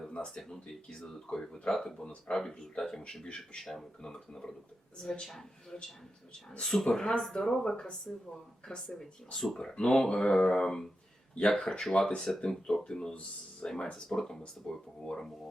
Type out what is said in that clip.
В нас тягнути якісь додаткові витрати, бо насправді в результаті ми ще більше починаємо економити на продуктах. Звичайно. Супер. У нас здорове, красиве тіло. Супер. Ну, як харчуватися тим, хто активно займається спортом, ми з тобою поговоримо.